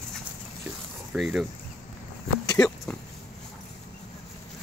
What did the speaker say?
Just straight up killed him.